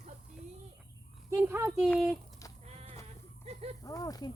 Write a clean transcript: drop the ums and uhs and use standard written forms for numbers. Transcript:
กินข้าวจี โอ้กิน